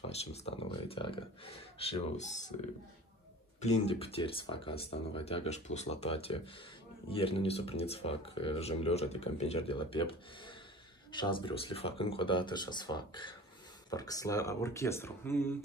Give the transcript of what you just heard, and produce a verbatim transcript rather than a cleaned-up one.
Facem становая тяга. Și eu sunt plin de puteri să fac asta, становая тяга, și plus la toate. Ieri nu ne s-a primit să fac жим лежа, adică împingeri de la piept. Și azi vreau să le fac încă o dată și să fac parcă la orchestru. Mm.